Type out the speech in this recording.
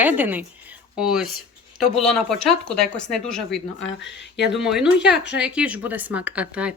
Ось. То було на початку, да якось не дуже видно. А я думаю, ну як же, який ж буде смак? А та.